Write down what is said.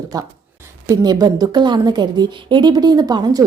തീർക്കാം. പിന്നെ ബന്ധുക്കളാണെന്ന് കരുതി എടിപിടിന്ന് പണം.